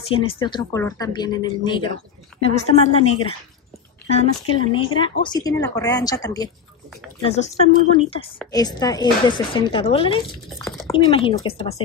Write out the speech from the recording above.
Sí, en este otro color también, en el negro. Me gusta más la negra. Nada más que la negra. Oh, sí tiene la correa ancha también. Las dos están muy bonitas. Esta es de $60 y me imagino que esta va a ser